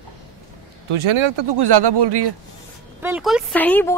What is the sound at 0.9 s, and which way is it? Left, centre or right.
Speech, right.